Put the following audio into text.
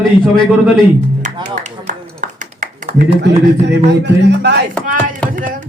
সবাই করতালি। মেডেল তুলে দিচ্ছেন এই মুহূর্তে।